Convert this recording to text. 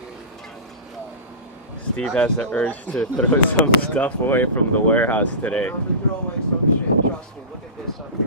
Steve has the urge to throw some stuff away from the warehouse today. I'm gonna throw away some shit, trust me. Look at this.